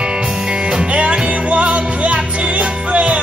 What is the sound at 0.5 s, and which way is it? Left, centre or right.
Music, right.